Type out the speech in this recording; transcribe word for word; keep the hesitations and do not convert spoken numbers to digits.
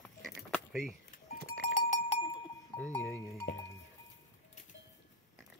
Hey. Hey, hey, hey, hey.